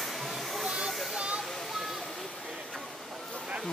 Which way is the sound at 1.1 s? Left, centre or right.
Right.